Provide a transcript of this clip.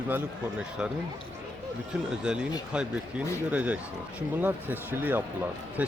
Düğmeli kornişlerin bütün özelliğini kaybettiğini göreceksiniz. Şimdi bunlar tescilli yapılar.